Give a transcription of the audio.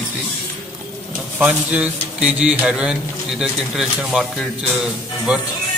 5 kg heroin, جیہدا کہ انٹرنیشنل مارکیٹ چ ورتھ۔